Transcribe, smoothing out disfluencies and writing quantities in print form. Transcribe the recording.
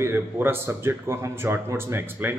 पूरा सब्जेक्ट को हम शॉर्ट नोट्स में एक्सप्लेन।